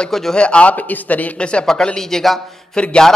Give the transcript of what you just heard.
को जो है आप इस तरीके से पकड़ लीजिएगा। फिर 11।